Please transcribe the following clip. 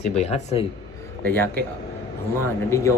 Bị hắt xì là do cái ở ngoài nó đi vô.